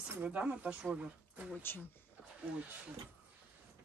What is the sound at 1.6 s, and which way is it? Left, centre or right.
Speech, left.